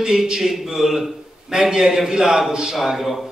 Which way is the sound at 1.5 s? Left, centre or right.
Centre.